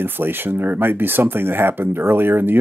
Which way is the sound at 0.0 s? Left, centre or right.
Right.